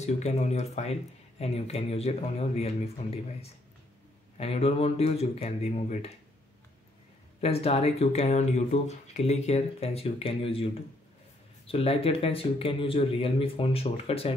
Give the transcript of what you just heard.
You can on your file and you can use it on your Realme phone device. And you don't want to use, you can remove it. Friends, direct you can on YouTube, click here, friends, you can use YouTube. So like that friends, you can use your Realme phone shortcut.